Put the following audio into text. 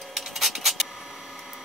(no speech)